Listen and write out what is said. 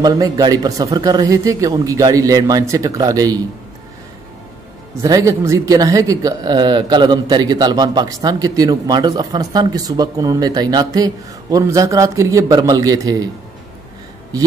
में गाड़ी पर सफ़र कर रहे थे कि उनकी गाड़ी लैंडमाइन से टकरा गई। ज़राए का मज़ीद कहना है कि कालअदम तहरीक तालिबान पाकिस्तान के तीनों कमांडर्स अफगानिस्तान के सूबा कुनून में तैनात थे और मुज़ाकरात के लिए बरमल गए थे। ये।